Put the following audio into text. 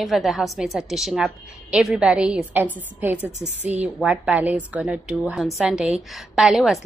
The housemates are dishing up, everybody is anticipated to see what Bahle is gonna do on Sunday. Bahle was